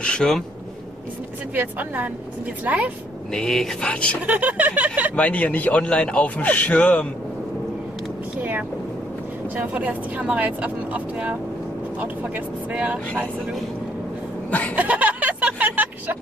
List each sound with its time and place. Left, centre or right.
0.0 s speech: centre
1.5 s speech: right
3.3 s speech: centre
4.3 s speech: right
5.1 s speech: centre
8.4 s vehicle: right
9.6 s speech: right
14.5 s chuckle: left
14.8 s a sound: right